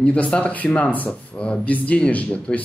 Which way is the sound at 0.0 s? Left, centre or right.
Centre.